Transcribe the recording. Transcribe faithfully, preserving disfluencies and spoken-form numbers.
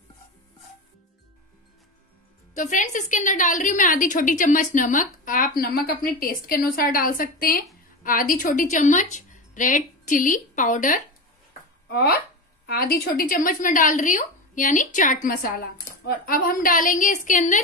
तो फ्रेंड्स, इसके अंदर डाल रही हूँ मैं आधी छोटी चम्मच नमक। आप नमक अपने टेस्ट के अनुसार डाल सकते हैं। आधी छोटी चम्मच red chilli powder और आधी छोटी चम्मच मैं डाल रही हूँ यानी चाट मसाला। और अब हम डालेंगे इसके अंदर।